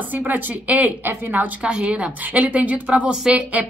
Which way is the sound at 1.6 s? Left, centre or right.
Centre.